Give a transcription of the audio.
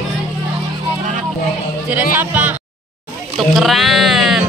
Jadi siapa? Tukeran.